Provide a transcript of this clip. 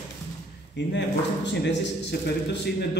Μπορείς να το συνδέσεις σε περίπτωση είναι.